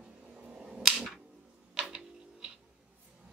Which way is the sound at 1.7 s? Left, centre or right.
Centre.